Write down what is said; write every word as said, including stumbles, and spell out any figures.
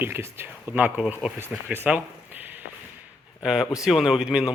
Кількість однакових офісних крісел. Е, Усі вони у відмінному.